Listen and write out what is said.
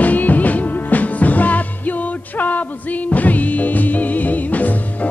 So wrap your troubles in dreams.